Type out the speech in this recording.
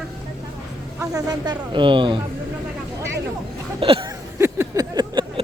Oh, sa Santa Rosa. Oo. Pablo naman ako.